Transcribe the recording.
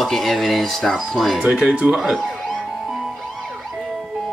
Fucking evidence. Stop playing. TK too hot.